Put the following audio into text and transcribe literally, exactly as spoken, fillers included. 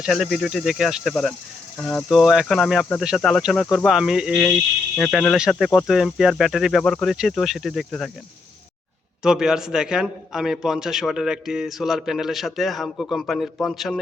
চাইলে ভিডিওটি দেখে আসতে পারেন। তো এখন আমি আপনাদের সাথে আলোচনা করব আমি এই প্যানেলের সাথে কত এম্পিয়ার ব্যাটারি ব্যবহার করেছি, তো সেটি দেখতে থাকেন। তো ভিউয়ার্স দেখেন, আমি পঞ্চাশ ওয়াটের একটি সোলার প্যানেলের সাথে হামকো কোম্পানির পঞ্চান্ন।